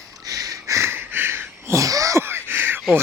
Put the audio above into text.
โอ้ยโอ้